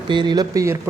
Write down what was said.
பேரிழப்பை ஏற்படுத்தியுள்ளது.